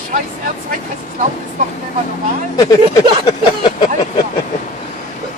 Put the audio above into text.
Scheiß R32 laut ist doch nicht mehr normal. Alter.